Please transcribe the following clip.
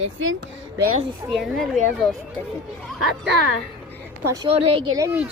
Desin. Beyaz isteyenler beyaz olsun desin. Hatta paşa oraya gelemeyecek.